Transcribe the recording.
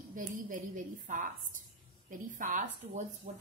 Very, very, very fast. Very fast towards